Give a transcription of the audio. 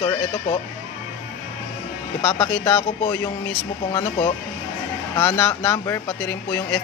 Ito po. Ipapakita ko po yung mismo pong ano po, number, pati rin po yung